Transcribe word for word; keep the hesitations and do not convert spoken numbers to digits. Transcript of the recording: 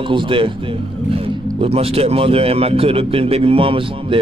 Uncles there. With my stepmother and my could have been baby mamas there.